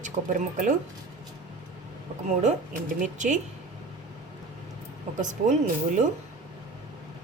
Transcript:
కొబ్బరి ముక్కలు, ఒక 3 ఎండుమిర్చి, ఒక స్పూన్ నువ్వులు.